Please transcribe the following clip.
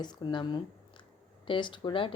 చేసుకున్నాము. టేస్ట్ కూడా.